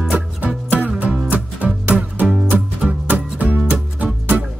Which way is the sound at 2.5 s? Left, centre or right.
Right.